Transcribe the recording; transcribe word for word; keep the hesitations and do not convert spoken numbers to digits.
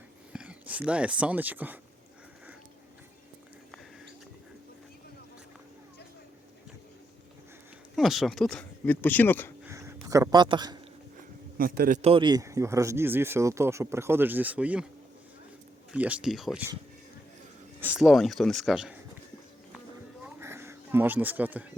Сідає сонечко. Ну а що, тут відпочинок в Карпатах на території і в Гражді звівся до того, що приходиш зі своїм, п'єш скільки хочеш. Слова ніхто не скаже. Можна сказати,